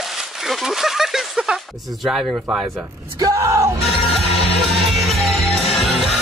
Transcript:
Liza! This is Driving with Liza. Let's go!